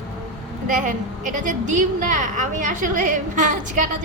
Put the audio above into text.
দেখেন এটা যে ডিম না, আমি আসলে মাছ কাটা।